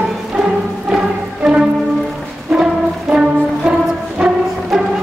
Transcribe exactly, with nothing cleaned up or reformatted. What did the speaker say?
(no speech)